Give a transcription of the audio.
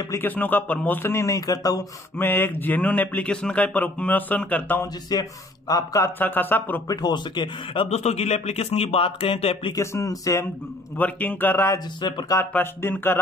एप्लीकेशनों का प्रमोशन ही नहीं करता हूं, मैं एक जेन्युइन एप्लीकेशन का प्रमोशन करता हूं जिससे आपका अच्छा खासा प्रॉफिट हो सके। अब दोस्तों गिल एप्लीकेशन की बात करें तो application same working कर रहा है जिससे प्रकार फर्स्ट दिन कर रहा।